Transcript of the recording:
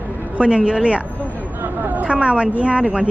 คนยังเยอะเลยอะ ถ้ามาวันที่ 5 ถึงวันที่